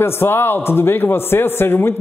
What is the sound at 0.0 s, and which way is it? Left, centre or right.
A man's voice, left.